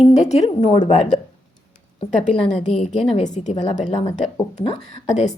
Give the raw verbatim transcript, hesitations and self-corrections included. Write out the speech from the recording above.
ಹಿಂದೆ ತಿರುಗಿ ನೋಡಬಾರ್ದು. ಕಪಿಲಾ ನದಿಗೆ ನಾವು ಎಸಿತೀವಲ್ಲ ಬೆಲ್ಲ ಮತ್ತು ಉಪ್ಪನ್ನ, ಅದು.